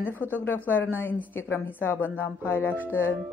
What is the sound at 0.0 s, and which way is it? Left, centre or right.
A woman's voice, left.